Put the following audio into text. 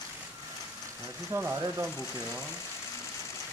자, 시선 아래도 한번 볼게요.